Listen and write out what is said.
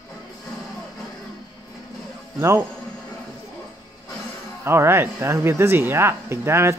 No. Alright, that would be a dizzy. Yeah, big damage.